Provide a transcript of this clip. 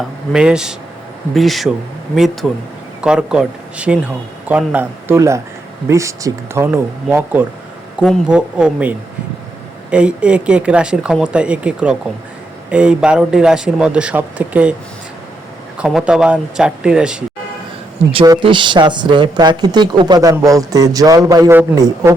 মেষ, বৃষ, মিথুন, কর্কট, সিংহ, কন্যা, তুলা, বৃশ্চিক, ধনু, মকর, কুম্ভ ও মীন। এই এক এক রাশির ক্ষমতা এক এক রকম। এই 12টি রাশির মধ্যে সবথেকে ক্ষমতাবান চারটি রাশি। জ্যোতিষশাস্ত্রে প্রাকৃতিক উপাদান বলতে জল, বায়ু, অগ্নি ও।